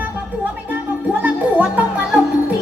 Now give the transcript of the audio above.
บอกผัวไม่กล้าบอกผัวละผัวต้องมาลง